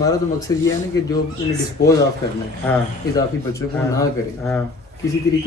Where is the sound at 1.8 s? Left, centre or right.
Left.